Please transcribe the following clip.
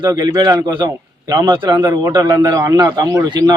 గెలిపేయడానికి కోసం గ్రామస్తులందరూ, ఓటర్లందరూ అన్న, తమ్ముడు, చిన్న.